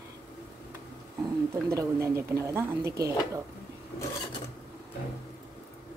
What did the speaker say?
తొందరగా ఉందని చెప్పిన కదా, అందుకే.